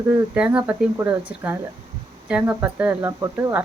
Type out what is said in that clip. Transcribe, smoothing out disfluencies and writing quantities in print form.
இது தேங்காய் பத்தையும் கூட வச்சுருக்கேன். அதில் தேங்காய் பத்தை எல்லாம் போட்டு.